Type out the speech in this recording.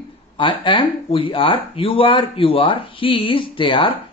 I am, we are, you are, you are, he is, they are.